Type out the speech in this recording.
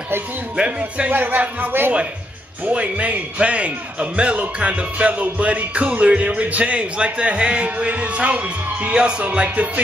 Let me tell you about this boy. Boy named Bang, a mellow kind of fellow, but he cooler than Rick James. Like to hang with his homies. He also like to fish.